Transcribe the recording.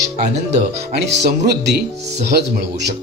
आनंद आणि समृद्धी सहज मिळवू शकतो.